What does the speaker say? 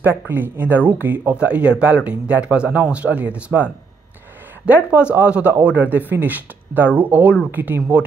Respectively in the Rookie of the Year balloting that was announced earlier this month. That was also the order they finished the all-rookie team voting.